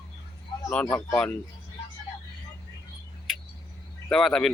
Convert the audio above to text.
นอนพักผ่อน แต่ว่าถ้าเป็น